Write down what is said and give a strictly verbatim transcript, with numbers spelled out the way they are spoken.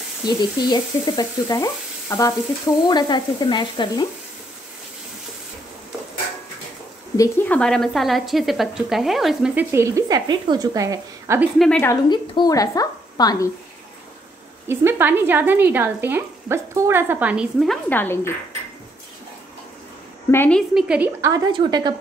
ये देखिए, ये अच्छे से पक चुका है। अब आप इसे थोड़ा सा अच्छे से मैश कर लें। देखिए, हमारा मसाला अच्छे से पक चुका है और इसमें से तेल भी सेपरेट हो चुका है। अब इसमें मैं डालूंगी थोड़ा सा पानी। इसमें पानी ज़्यादा नहीं डालते हैं, बस थोड़ा सा पानी इसमें हम डालेंगे। मैंने इसमें करीब आधा छोटा कप।